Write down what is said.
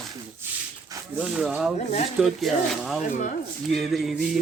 ఈరోజు ఆవు డిస్టోకియా ఆవు ఇది.